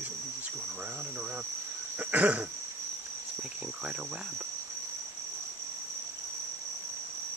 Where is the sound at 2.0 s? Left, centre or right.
Centre.